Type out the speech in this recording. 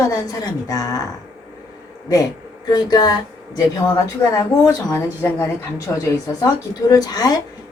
한 사람이다. 네, 그러니까 이제 병화가 투간하고 정화는 지장간에 감추어져 있어서 기토를 잘